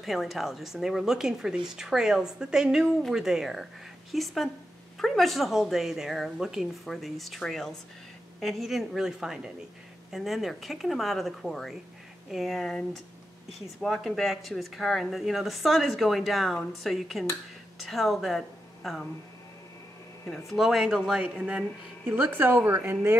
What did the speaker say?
Paleontologists, and they were looking for these trails that they knew were there. He spent pretty much the whole day there looking for these trails, and he didn't really find any. And then they're kicking him out of the quarry, and he's walking back to his car, and the sun is going down, so you can tell that it's low angle light. And then he looks over, and there